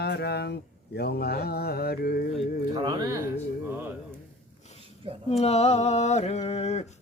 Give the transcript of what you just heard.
사랑 영화를 잘하네. 나를.